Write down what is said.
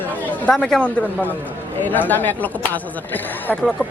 দামে কেমন দেবেন বলেন? এটার দাম 1,05,000 টাকা। 1 লক্ষ।